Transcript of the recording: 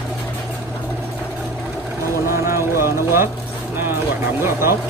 Nó quớt, nó hoạt động rất là tốt.